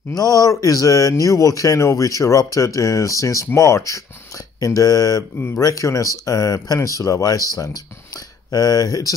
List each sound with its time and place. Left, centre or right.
0.1 s speech: left